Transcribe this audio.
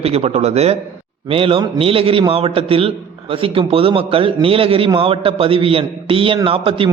பிறப்பிக்கப்பட்டுள்ளது. மேலும் நீலகிரி மாவட்டத்தில் வசிக்கும் பொதுமக்கள் நீலகிரி மாவட்ட பதிவு எண் TN 43.